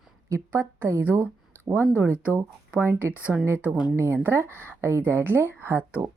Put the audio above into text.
25, ಒಂದು ಉಳಿತು, ಪಾಯಿಂಟ್ ಇಟ್ಟು ಸೊನ್ನೆ ತೊಗೊಂಡ್ನಿ ಅಂದ್ರೆ 5 ಎರಡಲೆ 10.